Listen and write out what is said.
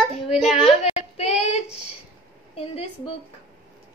You will have a page in this book.